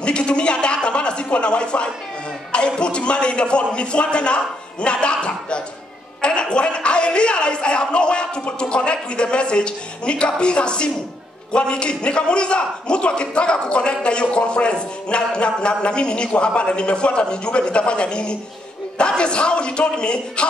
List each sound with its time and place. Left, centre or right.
0.0 s a man's voice: left
6.2 s a sound: left
8.5 s a man's voice: left